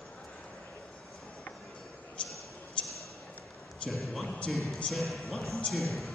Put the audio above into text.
Check 1, 2, check 1, 2.